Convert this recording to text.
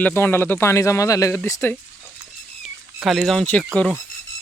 तोंडाला तो पाणी जमा झालं दिसतंय. खाली जाऊन चेक करू.